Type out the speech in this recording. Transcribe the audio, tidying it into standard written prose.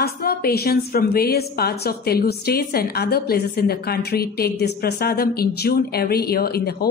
Asthma patients from various parts of Telugu states and other places in the country take this prasadam in June every year in the hope